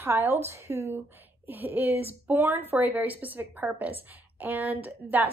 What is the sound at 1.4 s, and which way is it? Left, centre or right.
A woman's voice, right.